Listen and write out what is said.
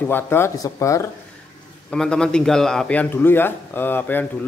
Di wadah disebar. Teman-teman tinggal HP-an dulu ya, HP-an dulu.